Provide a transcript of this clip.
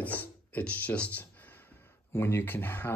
It's just when you can